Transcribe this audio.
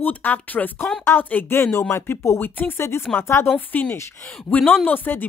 Actress come out again. Oh, my people, we think say this matter don finish. We no know say the